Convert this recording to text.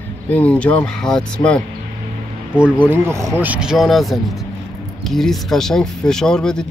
این اینجا هم حتما بولبرینگ خشک جا نزنید، گریس قشنگ فشار بدید.